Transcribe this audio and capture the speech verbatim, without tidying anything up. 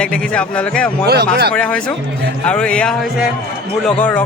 দেখিছে আপোনালোকে, মই মাছমৰীয়া হৈছোঁ আৰু এয়া হৈছে মোৰ লগৰ।